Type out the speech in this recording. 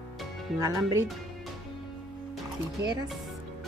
Un alambrito, tijeras.